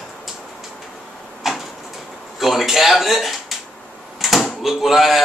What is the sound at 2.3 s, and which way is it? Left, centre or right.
Speech, centre.